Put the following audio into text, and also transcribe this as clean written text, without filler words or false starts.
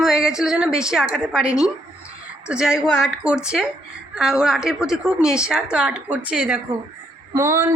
হয়ে গেছিলো জন্য বেশি আঁকাতে পারিনি। তো যাই হোক, আর্ট করছে, আর ওর আর্টের প্রতি খুব নেশা, তো আর্ট করছে। এই দেখো মন।